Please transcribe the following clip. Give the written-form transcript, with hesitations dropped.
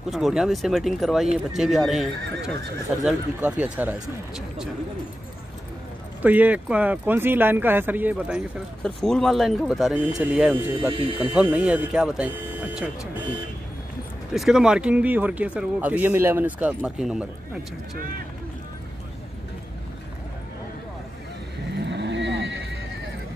कुछ घोड़ियाँ भी इससे मीटिंग करवाई है, बच्चे भी आ रहे हैं। अच्छा। रिजल्ट भी काफ़ी अच्छा रहा है इसका। अच्छा। तो ये कौन सी लाइन का है सर, ये बताएंगे सर? सर फूल माल लाइन का बता रहे हैं, जिनसे लिया है उनसे, बाकी कंफर्म नहीं है अभी, क्या बताएं। अच्छा। तो इसके तो मार्किंग भी हो रखी है सर वो? अब EM 11 इसका मार्किंग नंबर है। अच्छा।